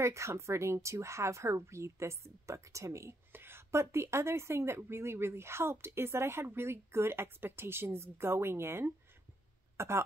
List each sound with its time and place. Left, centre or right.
0.0 s a woman's voice: right
3.3 s speech: right